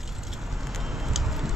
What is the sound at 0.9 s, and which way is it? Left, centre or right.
Vehicle, centre.